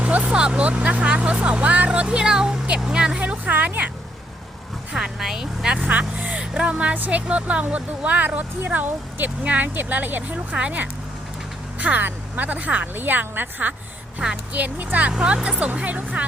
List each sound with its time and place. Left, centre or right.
0.0 s vehicle: right
0.3 s speech: centre
1.9 s speech: centre
3.2 s speech: right
4.9 s speech: centre
5.9 s speech: right
6.4 s speech: centre; by 16.2 s right